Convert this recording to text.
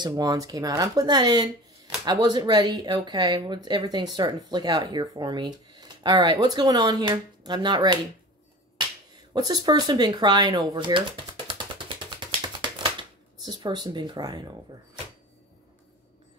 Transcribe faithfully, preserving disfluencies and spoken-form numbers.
Of Wands came out. I'm putting that in. I wasn't ready. Okay, everything's starting to flick out here for me. All right, what's going on here? I'm not ready. What's this person been crying over here? What's this person been crying over?